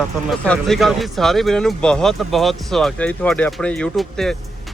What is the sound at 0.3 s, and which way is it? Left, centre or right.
Speech, centre.